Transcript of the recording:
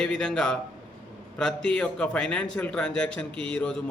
అదేవిధంగా ప్రతి ఒక్క ఫైనాన్షియల్ ట్రాన్సాక్షన్కి ఈరోజు.